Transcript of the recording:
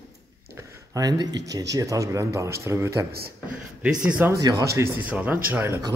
Ha, endi ikkinchi etaj bilan tanishtirib o'tamiz. Лестница miz yog'och лестница lardan chiroyli qilib.